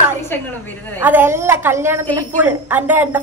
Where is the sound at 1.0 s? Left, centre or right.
Centre.